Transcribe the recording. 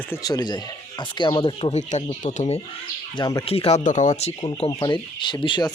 চলে যাই। আজকে আমাদের টপিক থাকবে প্রথমে যে আমরা কী খাদ্য খাওয়াচ্ছি, কোন কোম্পানির, সে বিষয়ে।